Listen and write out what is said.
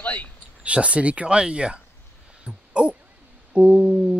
Chasser l'écureuil. Oh. Oh.